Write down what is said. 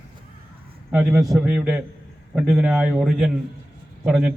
ആദിമസഭയുടെ പണ്ഡിതനായ ഒറിജൻ പറഞ്ഞിട്ടുണ്ട്.